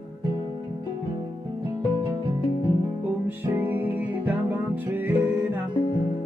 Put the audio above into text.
Om Shri Dhanvantari Namaha.